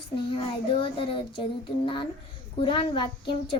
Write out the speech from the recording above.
స్నేహ, 5వ తరగతి చదువుతున్నాను. ఖురాన్ వాక్యం.